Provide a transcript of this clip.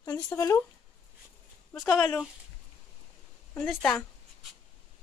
¿Dónde está Balú? Busca a Balú. ¿Dónde está?